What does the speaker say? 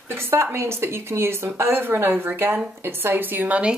Because that means that you can use them over and over again. It saves you money.